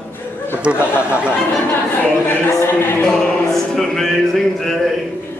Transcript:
For this most amazing day.